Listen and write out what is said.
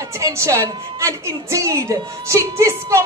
Attention, and indeed, she disco.